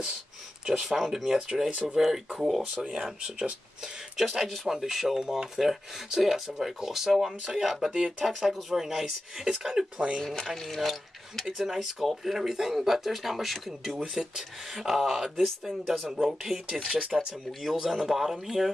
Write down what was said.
Just found him yesterday, so very cool. So yeah, so I just wanted to show him off there. So yeah, so very cool. So yeah, but the attack cycle's very nice. It's kind of plain. I mean, it's a nice sculpt and everything, but there's not much you can do with it. This thing doesn't rotate. It's just got some wheels on the bottom here.